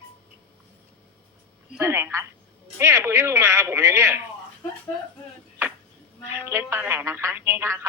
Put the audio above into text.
เบอร์ไหนคะ เนี่ยเบอร์ที่โทรมาหาผมอยู่เนี่ย เลือกตอนไหนนะคะนี่ค่ะ